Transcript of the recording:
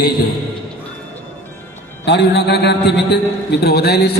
તાળીઓના કડકડાટથી મિત્રો વધાવી લઈશું.